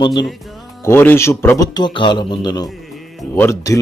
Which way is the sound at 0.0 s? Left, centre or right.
Centre.